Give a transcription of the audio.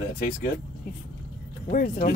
That tastes good? Where is it on?